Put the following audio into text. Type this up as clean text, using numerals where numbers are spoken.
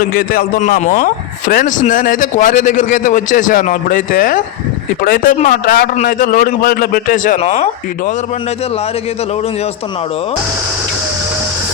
అయితే వెళ్తున్నాము. ఫ్రెండ్స్, నేనైతే క్వారీ దగ్గరికి అయితే వచ్చేసాను. ఇప్పుడైతే మా ట్రాక్టర్ని అయితే లోడింగ్ పాయింట్లో పెట్టేశాను. ఈ డోజర్ బండి అయితే లారీకి అయితే లోడింగ్ చేస్తున్నాడు.